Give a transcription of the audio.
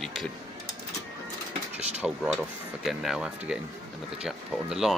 Could just hold right off again now after getting another jackpot on the line.